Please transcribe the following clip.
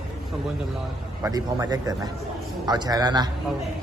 สมบูรณ์เต็มร้อย วันนี้พอมาได้เกิดไหม เอาชัยแล้วนะ ครับผม